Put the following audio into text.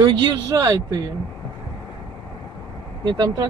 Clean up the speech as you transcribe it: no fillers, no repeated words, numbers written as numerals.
Езжай ты. Мне там.